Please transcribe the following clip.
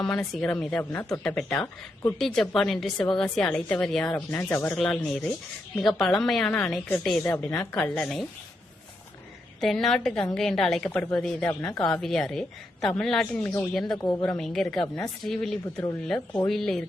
சிகரம் எது அப்படின்னா தொட்டபெட்டா. குட்டி ஜப்பான் என்று சிவகாசி அழைத்தவர் யார் அப்படின்னா ஜவஹர்லால் நேரு. மிக பழமையான அணைக்கட்டு எது அப்படின்னா கல்லணை. தென்னாட்டு கங்கை என்று அழைக்கப்படுவது எது அப்படின்னா காவிரி ஆறு. தமிழ்நாட்டின் மிக உயர்ந்த கோபுரம் எங்க இருக்கு அப்படின்னா ஸ்ரீவில்லிபுத்தூர் உள்ள கோயிலில்.